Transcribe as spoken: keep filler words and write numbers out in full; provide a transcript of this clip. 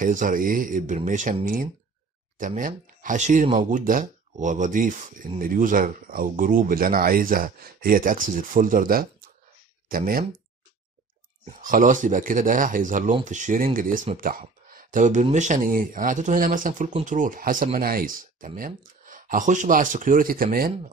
هيظهر إيه ال permission مين. تمام، هشيل الموجود ده وبضيف ان ال user أو group اللي أنا عايزها هي ت access ال folder ده. تمام، خلاص يبقى كده ده هيظهر لهم في ال sharing الاسم بتاعهم. طب ال permission إيه؟ أنا أعطيته هنا مثلا full control حسب ما أنا عايز. تمام، هخش بقى على ال security كمان.